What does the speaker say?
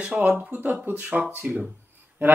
সব অদ্ভুত অদ্ভুত শখ ছিল।